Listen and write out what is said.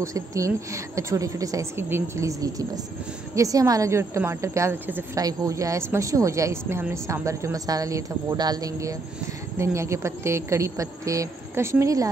से 3 छोटे छोटे साइज़ की ग्रीन चिलीज़ ली थी बस। जैसे हमारा जो टमाटर प्याज अच्छे से फ्राई हो जाए, स्मशी हो जाए, इसमें हमने सांभर जो मसाला लिया था वो डाल देंगे, धनिया के पत्ते, कड़ी पत्ते, कश्मीरी लाल।